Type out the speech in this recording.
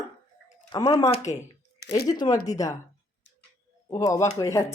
আমার মাকে, এই যে তোমার দিদা। ও অবাক হয়ে যাচ্ছে।